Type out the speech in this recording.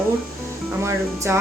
আমার যা।